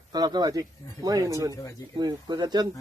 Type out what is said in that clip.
สำหรับสมาชิกไม่หนึ่งคน สมาชิก มือเปิดกันเจน